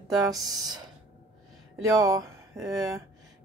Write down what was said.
Eller ja.